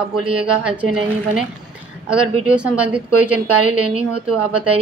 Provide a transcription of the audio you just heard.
आप बोलिएगा अच्छे नहीं बने। अगर वीडियो संबंधित कोई जानकारी लेनी हो तो आप बताइए।